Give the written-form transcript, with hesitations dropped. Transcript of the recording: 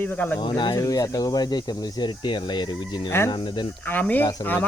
কার লাগে? না, ওই এত বাড়ি যাইতাম লইছি আর টিয়ার লাই আর বুঝিনি। আনে দেন। আমি।